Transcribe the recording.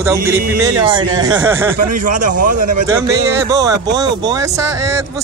Dá um grip melhor, né? E pra não enjoar da roda, né? Vai Também é bom, é bom é.